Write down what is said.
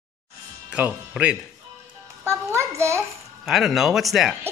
Go, read. Papa, what's this? I don't know. What's that?